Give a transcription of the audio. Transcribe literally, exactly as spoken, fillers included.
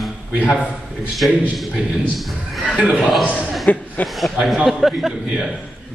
We have exchanged opinions in the past. I can't repeat them here.